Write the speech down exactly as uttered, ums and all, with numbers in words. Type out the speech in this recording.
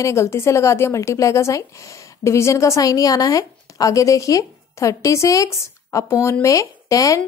मैंने गलती से लगा दिया मल्टीप्लाई का साइन, डिवीजन का साइन ही आना है। आगे देखिए thirty six upon में टेन।